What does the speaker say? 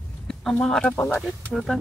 Ama arabalar hep burada.